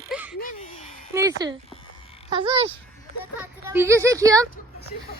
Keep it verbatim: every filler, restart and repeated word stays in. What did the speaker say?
Neyse. Hazır. Video çekiyorum.